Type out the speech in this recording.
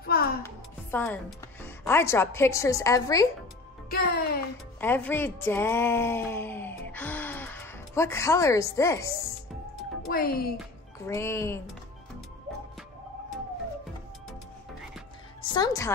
Fun. I draw pictures every day. Every day. What color is this? Week. Green. Sometimes.